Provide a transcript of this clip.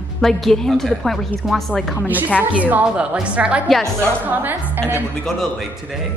Like get him to the point where he wants to like come and attack you. Small though, like start like with little comments, and then when we go to the lake today,